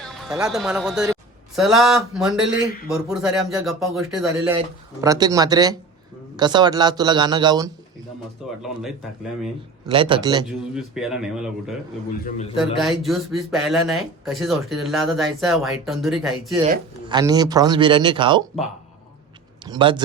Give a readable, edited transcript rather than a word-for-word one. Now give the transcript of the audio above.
चला आता मला कोणतं तरी. चला मंडळी, भरपूर सारे आमच्या गप्पा गोष्टी झालेल्या आहेत. प्रतीक म्हात्रे, कसं वाटलं आज तुला गाणं गाऊन? एकदम मस्त वाटलं, पण लई थकल्या मी. लय थकले. ज्यूस बीस प्यायला नाही मला कुठं गुलशन. तर गाय ज्यूस बीस प्यायला नाही. कशीच हॉस्टेलला आता जायचं आहे, व्हाईट तंदुरी खायची आहे आणि प्रॉन्स बिर्याणी खाऊ. बा. बस.